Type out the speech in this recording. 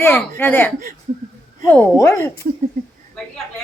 เนี่ยโหย ไปเรียกแล้ว